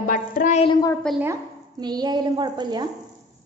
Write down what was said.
Butter ആയാലും കുഴപ്പമില്ല, നെയ്യായാലും കുഴപ്പമില്ല.